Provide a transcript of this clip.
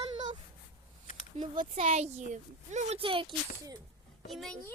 Ну, оцей. Ну, оце якийсь. І мені.